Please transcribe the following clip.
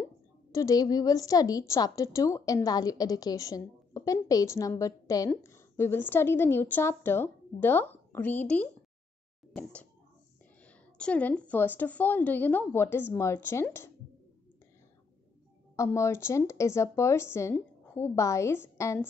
Today we will study chapter 2 in Value Education. Open page number 10. We will study the new chapter, The Greedy Merchant. Children, first of all, do you know what is merchant? A merchant is a person who buys and